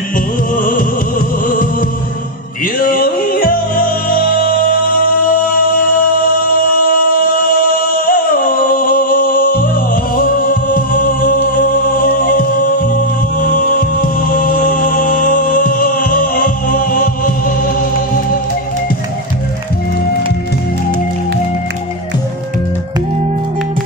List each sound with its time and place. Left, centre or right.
0.6 s music: left
2.6 s music: left
7.9 s music: left